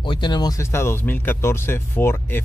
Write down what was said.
Hoy tenemos esta 2014 Ford.